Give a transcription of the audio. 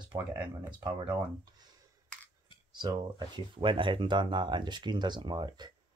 Plug it in when it's powered on. So if you've went ahead and done that and your screen doesn't work,